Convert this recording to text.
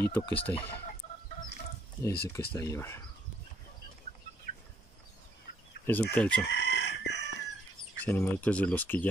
Que está ahí. Ese que está ahí ahora. Es un kelso. Ese animalito es de los que ya